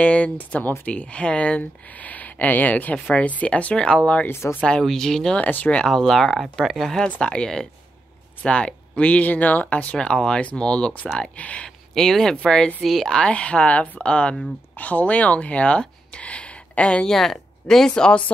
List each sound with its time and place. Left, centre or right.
0.0 s speech: left
4.3 s speech: left
4.8 s speech: centre
5.3 s speech: left
5.9 s speech: centre; by 9.9 s left
9.9 s speech: centre
11.9 s speech: centre
13.2 s speech: left
14.8 s speech: left
17.1 s speech: centre